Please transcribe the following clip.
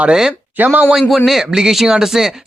တယ်။ရမဝိုင်းကွက်နဲ့ application ကတဆင့်။